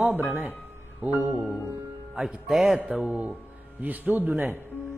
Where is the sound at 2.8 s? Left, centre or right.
Centre.